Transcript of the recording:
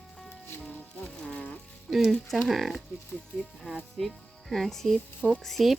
25 25 50 70 50 50 60.